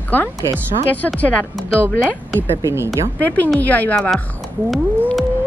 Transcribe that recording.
Con queso. Queso cheddar doble. Y pepinillo. Pepinillo ahí va abajo.